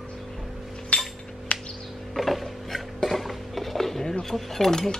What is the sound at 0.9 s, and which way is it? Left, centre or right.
Clink, left.